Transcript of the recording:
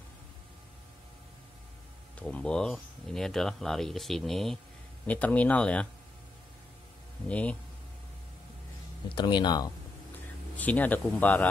Tombol ini adalah lari ke sini. Ini terminal ya. Ini terminal. Sini ada kumparan.